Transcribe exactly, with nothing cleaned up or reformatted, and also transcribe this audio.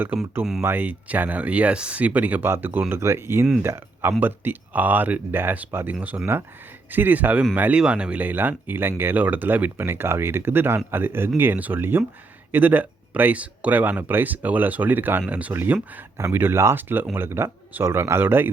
Welcome to my channel. Yes, இப்போ நீங்கள் பார்த்து கொண்டிருக்கிற இந்த ஐம்பத்தி ஆறு டேஷ் பார்த்தீங்கன்னு சொன்னால் சீரியஸாகவே மலிவான விலையிலான் இலங்கையில் ஒரு இடத்துல விற்பனைக்காக இருக்குது. நான் அது எங்கேன்னு சொல்லியும் இதோட ப்ரைஸ், குறைவான ப்ரைஸ் எவ்வளோ சொல்லியிருக்கான்னு சொல்லியும் நான் வீடியோ லாஸ்ட்டில் உங்களுக்கு நான் சொல்கிறேன். அதோட.